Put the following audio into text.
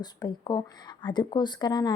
ಬೇಕು. ಅದಕ್ಕೋಸ್ಕರ ನಾನು.